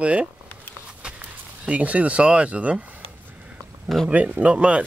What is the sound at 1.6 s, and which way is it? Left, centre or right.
Speech, right.